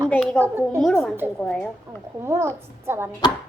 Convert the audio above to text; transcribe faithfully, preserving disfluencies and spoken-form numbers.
근데 이거 고무로 만든 거예요? 어, 고무로 진짜 만든.